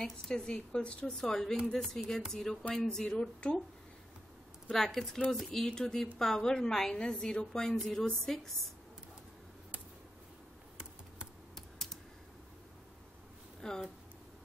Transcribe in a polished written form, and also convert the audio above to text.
Next is equals to, solving this we get 0.02 brackets close e to the power minus 0.06.